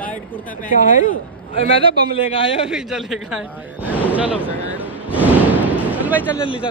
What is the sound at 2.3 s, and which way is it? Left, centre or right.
Speech, left.